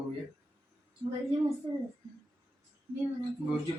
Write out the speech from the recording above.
बघूया. भुर्जी मस्तच असते. मी बनवते. भुर्जी.